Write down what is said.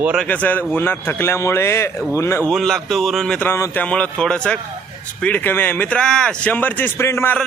पोरं कसं उन्हात थकल्यामुळे ऊन ऊन लागतो वरून मित्रांनो, त्यामुळं थोडंसं स्पीड कमी आहे. मित्रा, 100ची स्प्रिंट मार.